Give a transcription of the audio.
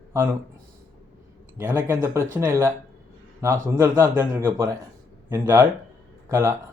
அனு. எனக்கு அந்த பிரச்சனை இல்லை, நான் சுந்தர் தான் தேர்ந்தெடுக்க போகிறேன் என்றாள் கலா.